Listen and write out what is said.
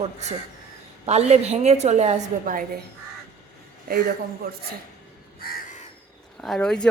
করছে, পারলে ভেঙে চলে আসবে বাইরে, এইরকম করছে। আর ওই যে।